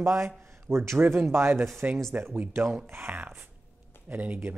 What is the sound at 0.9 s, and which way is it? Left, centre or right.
Speech, right.